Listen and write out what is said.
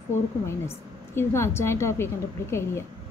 ஃபோருக்கு மைனஸ். இதுதான் adjoint of ஏ கண்டுபிடிக்க ஐடியா.